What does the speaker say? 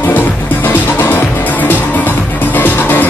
(no speech)